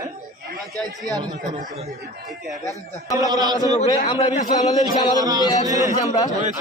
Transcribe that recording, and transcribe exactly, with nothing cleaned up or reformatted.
আমরা চাইছি আমরা আমরা আমরা।